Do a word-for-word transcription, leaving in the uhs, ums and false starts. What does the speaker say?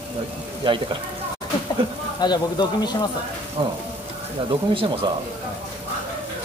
焼いてから。あ、じゃあ僕毒味します。うん。いや、毒味してもさ、